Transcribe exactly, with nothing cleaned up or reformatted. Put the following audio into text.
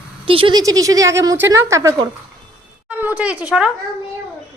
Tissue দিচ্ছি, tissue দিয়ে আগে মুছে নাও, তারপরে করো। আমি মুছে দিচ্ছি, সরো।